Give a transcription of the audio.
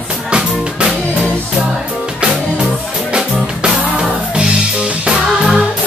Time is short. This is our